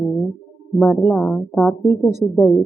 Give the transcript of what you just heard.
మరలా కార్తీక శుద్ధ.